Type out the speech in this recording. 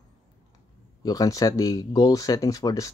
You can set the goal settings for the